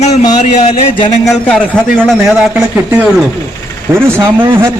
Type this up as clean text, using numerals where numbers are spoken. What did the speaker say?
മാറിയാലേ ജനങ്ങൾക്ക് അർഹതയുള്ള നേതാക്കളെ കിട്ടുകയുള്ളൂ. ഒരു സമൂഹ.